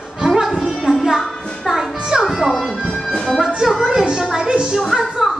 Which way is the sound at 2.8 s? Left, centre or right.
Centre.